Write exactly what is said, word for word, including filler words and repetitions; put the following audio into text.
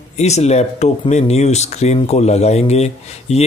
इस लैपटॉप में new screen को लगाएंगे। ये।